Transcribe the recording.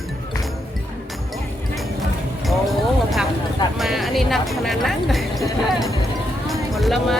โอ้ ผักมา อันนี้นักขนาดนัก ผลไม